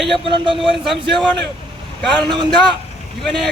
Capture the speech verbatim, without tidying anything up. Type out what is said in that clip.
അയ്യപ്പനുണ്ടോന്ന് പോലും സംശയമാണ്. കാരണം എന്താ? ഇവനെ.